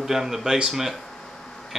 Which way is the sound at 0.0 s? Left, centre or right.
Centre.